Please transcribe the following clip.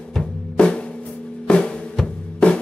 (no speech)